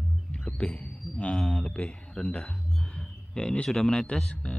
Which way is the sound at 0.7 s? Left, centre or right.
Left.